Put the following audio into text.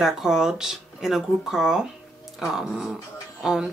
I called in a group call on